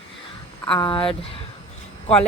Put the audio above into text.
আর কলা।